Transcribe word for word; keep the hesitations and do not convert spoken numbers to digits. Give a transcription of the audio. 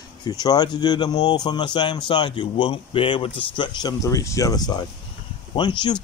If you try to do them all from the same side, you won't be able to stretch them to reach the other side. Once you've